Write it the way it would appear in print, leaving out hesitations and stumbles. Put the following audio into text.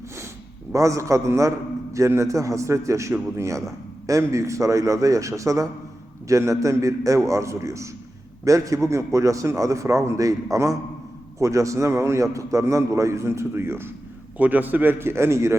Bazı kadınlar cennete hasret yaşıyor bu dünyada. En büyük saraylarda yaşasa da cennetten bir ev arzuluyor. Belki bugün kocasının adı Firavun değil ama kocasından ve onun yaptıklarından dolayı üzüntü duyuyor. Kocası belki en iğrenç.